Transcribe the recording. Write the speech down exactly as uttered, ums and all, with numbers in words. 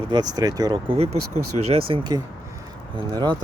двадцять третього року випуску, свіжесенький генератор.